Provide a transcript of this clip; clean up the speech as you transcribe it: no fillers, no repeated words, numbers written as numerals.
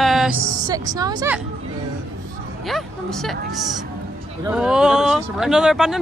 6 now, is it? Yeah, number 6. Oh, another abandoned.